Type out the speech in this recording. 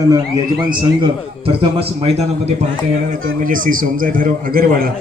यजमान संघ प्रथमच मैदानामध्ये पाहता येणार तो म्हणजे श्री सोमजाई भैरव आगरवाडा.